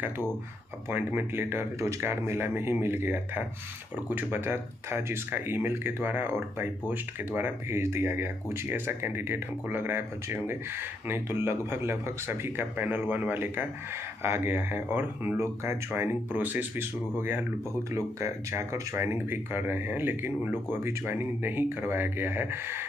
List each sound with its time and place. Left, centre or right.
0.8 s a man's voice: right
17.9 s speech: right